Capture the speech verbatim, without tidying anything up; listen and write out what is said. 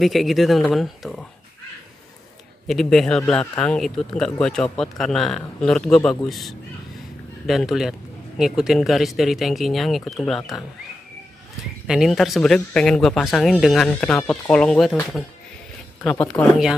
Kayak gitu teman-teman tuh. Jadi behel belakang itu nggak gua copot karena menurut gua bagus. Dan tuh lihat, ngikutin garis dari tangkinya, ngikut ke belakang. Nah ini ntar sebenarnya pengen gua pasangin dengan knalpot kolong gua teman-teman. Knalpot kolong yang